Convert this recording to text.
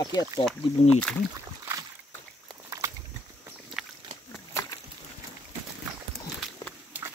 Aqui é top de bonito, viu?